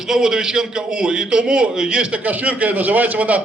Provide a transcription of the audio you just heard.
Знову Удовиченко У. І тому є така ширка, називається вона.